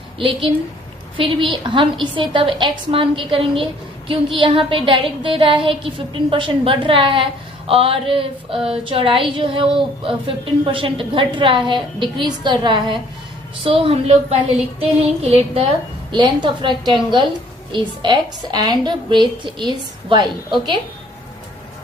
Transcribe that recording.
लेकिन फिर भी हम इसे तब x मान के करेंगे क्योंकि यहाँ पे डायरेक्ट दे रहा है कि 15% बढ़ रहा है और चौड़ाई जो है वो 15% घट रहा है, डिक्रीज कर रहा है। सो हम लोग पहले लिखते हैं कि let the length of rectangle is x and breadth is y. Okay.